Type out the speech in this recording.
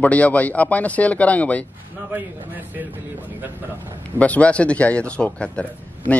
बढ़िया भाई, आप इन्हें सेल करांगे भाई? ना भाई, मैं सेल के लिए नहीं, घर पर आता है। बस वैसे दिखाइए तो शौक खातर। नहीं।